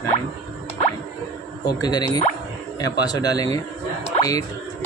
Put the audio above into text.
9 9। Okay करेंगे, यहाँ password डालेंगे 8।